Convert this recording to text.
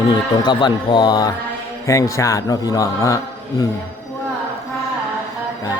นี่ตรงกับวันพ่อแห่งชาติเนาะพี่น้องเนาะ ก็